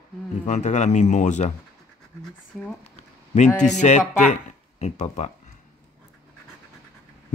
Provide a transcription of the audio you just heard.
Di quanto è la mimosa. Benissimo. 27 il papà.